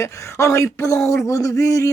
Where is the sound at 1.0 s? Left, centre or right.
Left.